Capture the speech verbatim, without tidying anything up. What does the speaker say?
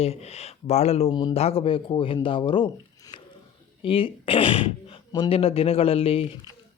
ಬಾಳಲು ಮುಂದಾಗಬೇಕು ಎಂದ ಅವರು, ಈ ಮುಂದಿನ ದಿನಗಳಲ್ಲಿ.